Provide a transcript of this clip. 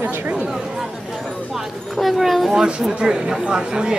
A tree. Clever elephant.